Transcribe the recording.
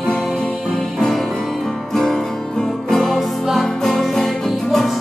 Błogosław Boże miłości.